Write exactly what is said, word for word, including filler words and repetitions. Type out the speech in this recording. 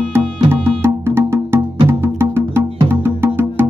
(no speech)